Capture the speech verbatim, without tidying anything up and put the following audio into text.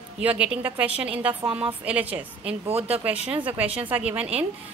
You are getting the question in the form of L H S. In both the questions, the questions are given in